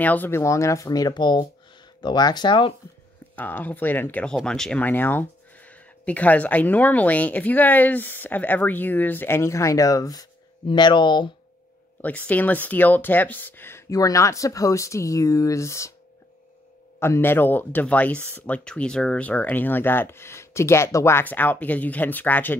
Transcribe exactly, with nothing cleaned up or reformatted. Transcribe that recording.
Nails will be long enough for me to pull the wax out. Uh, hopefully I didn't get a whole bunch in my nail. Because I normally, if you guys have ever used any kind of metal, like stainless steel tips, you are not supposed to use a metal device like tweezers or anything like that to get the wax out, because you can scratch it.